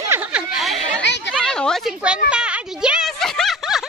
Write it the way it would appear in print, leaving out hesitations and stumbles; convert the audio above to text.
Oh, 50. Ay, yes!